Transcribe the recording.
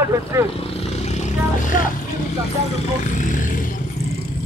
De Dieu. C'est à ça qui nous attend.